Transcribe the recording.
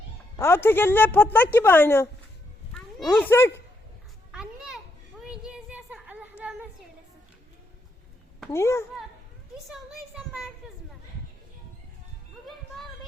Aa, tekerler patlak gibi aynı. Anne. Onu sök. Anne, bu videoyu izliyorsan Allah rahmet eylesin. Niye? Bir şey olduysan bana kızma. Bugün bu arabayı